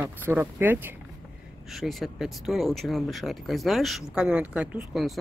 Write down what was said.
Так, 45, 65 стоила. Очень она большая такая. Знаешь, в камеру она такая тусклая, на